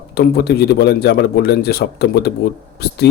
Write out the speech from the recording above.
সপ্তমপতি যদি বলেন যে আবার বললেন যে সপ্তমপতি বুধ স্ত্রী।